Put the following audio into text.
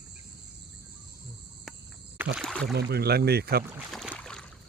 ครับก็มาเบิ่งหลังนี้ครับ